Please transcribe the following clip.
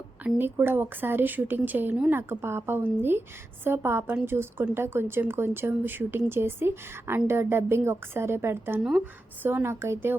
అన్నీ కూడా ఒకసారి షూటింగ్ చేయను, నాకు పాప ఉంది. సో పాపను చూసుకుంటా కొంచెం కొంచెం షూటింగ్ చేసి అండ్ డబ్బింగ్ ఒకసారే పెడతాను. సో నాకైతే.